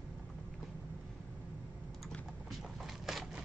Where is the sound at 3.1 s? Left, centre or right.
Centre.